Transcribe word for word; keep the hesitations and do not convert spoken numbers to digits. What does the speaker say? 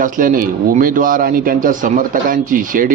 असल्याने उमेदवार आणि त्यांच्या समर्थकांची शिर्डी.